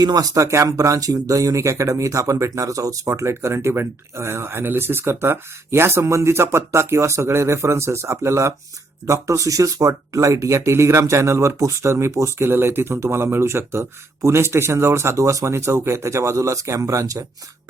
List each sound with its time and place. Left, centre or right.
0.0 s speech: right